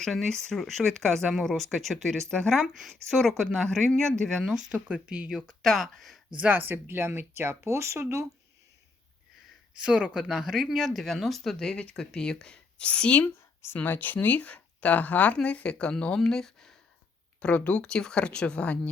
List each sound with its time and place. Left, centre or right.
0.0 s speech: centre
5.0 s speech: centre
6.3 s speech: right
9.7 s speech: centre
11.7 s speech: centre
17.4 s speech: centre